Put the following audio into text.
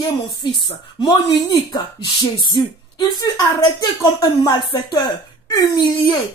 Mon fils, mon unique Jésus. Il fut arrêté comme un malfaiteur, humilié.